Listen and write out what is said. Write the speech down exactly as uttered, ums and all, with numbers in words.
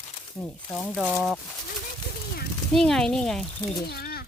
นี่สองดอก นี่ไงนี่ไง นี่ดิ เนี่ย